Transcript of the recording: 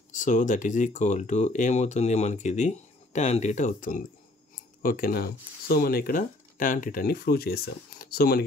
So that is equal to ఏమవుతుంది మనకి? ఇది ట్యాన్ టీటా అవుతుంది. ఓకేనా? సో మనం ఇక్కడ ట్యాన్ టీటాని ప్రూవ్ చేసాం. సో మనకి.